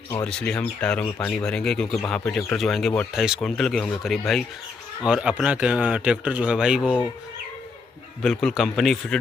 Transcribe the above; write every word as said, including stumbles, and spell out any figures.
और इसलिए हम टायरों में पानी भरेंगे, क्योंकि वहाँ पे ट्रैक्टर जो आएंगे वो अट्ठाईस क्विंटल के होंगे करीब भाई। और अपना ट्रैक्टर जो है भाई वो बिल्कुल कंपनी फिटेड।